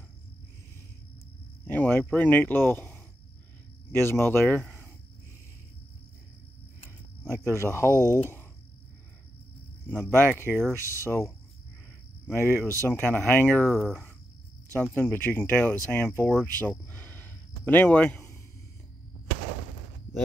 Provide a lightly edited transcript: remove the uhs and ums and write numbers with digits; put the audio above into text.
Anyway, pretty neat little gizmo there. Like there's a hole in the back here, so maybe it was some kind of hanger or something, but you can tell it's hand forged. So, but anyway,